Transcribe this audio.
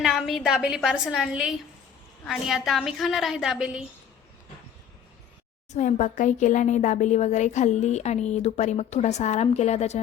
आम्ही दाबेली पार्सल आणली आणि आता आम्ही खाणार आहे दाबेली. स्वयंपाक काही केला नाही, दाबेली वगैरे खाल्ली आणि दुपारी मग थोडासा आराम केला. त्याच्या.